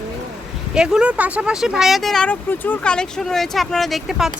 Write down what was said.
এগুলোর পাশাপাশি ভাইয়াদের আরো প্রচুর কালেকশন রয়েছে, আপনারা দেখতে পাচ্ছেন।